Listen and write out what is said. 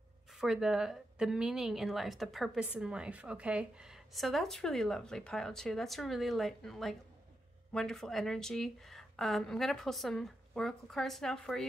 For the meaning in life, the purpose in life, okay? So that's really lovely, pile two. That's a really like wonderful energy. I'm going to pull some oracle cards now for you.